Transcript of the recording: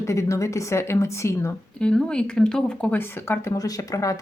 Відновитися емоційно. Ну і крім того, в когось карти можуть ще програти.